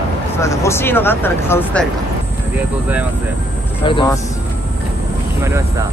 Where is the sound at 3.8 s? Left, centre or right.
Centre.